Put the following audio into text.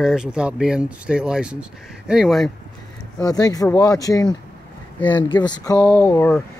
Repairs without being state licensed. Anyway, thank you for watching, and give us a call or